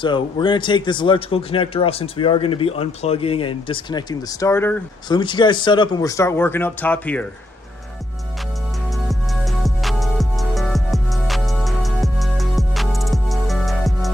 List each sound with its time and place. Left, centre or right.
0.0 s speech: centre
9.1 s music: centre